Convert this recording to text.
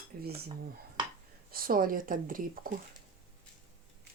Візьму солі так дрібку.